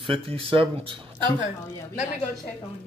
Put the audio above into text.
57. Okay. Oh, yeah, let me go check on you.